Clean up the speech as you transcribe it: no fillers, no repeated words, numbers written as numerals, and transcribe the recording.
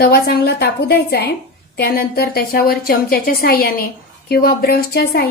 तवा चांगला तापू द्यायचा आहे. त्यानंतर त्याच्यावर चमच्याच्या साहाय्याने किंवा ब्रशच्या साहाय्याने.